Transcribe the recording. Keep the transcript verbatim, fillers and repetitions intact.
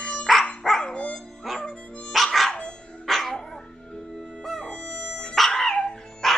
(no speech)